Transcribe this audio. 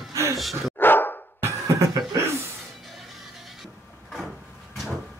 싫어.